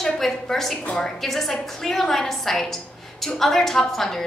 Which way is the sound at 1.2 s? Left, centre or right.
Centre.